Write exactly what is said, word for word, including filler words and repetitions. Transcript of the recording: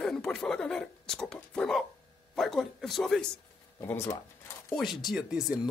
É, não pode falar, galera. Desculpa, foi mal. Vai, Core, é sua vez. Então vamos lá. Hoje, dia dezenove.